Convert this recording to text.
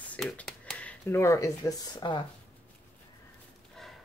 Suit, nor is this.